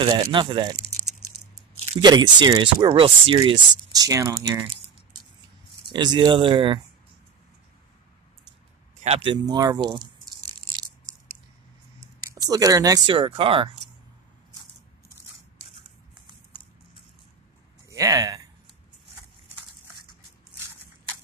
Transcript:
Of that, enough of that. We got to get serious. We're a real serious channel here. Here's the other Captain Marvel. Let's look at her next to her car. Yeah.